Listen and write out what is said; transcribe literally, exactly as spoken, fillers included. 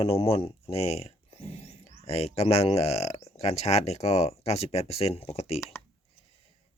Normal นี่ ไอ้กำลังเอ่อการชาร์จเนี่ยก็ เก้าสิบแปดเปอร์เซ็นต์ปกติ